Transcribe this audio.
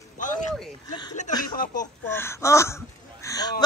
Sila talaga yung mga pokpok. Oh.